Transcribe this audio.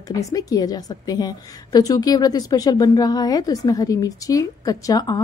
इसमें किए जा सकते हैं। तो चूंकि ये व्रत स्पेशल बन रहा है तो इसमें हरी मिर्ची, कच्चा आम।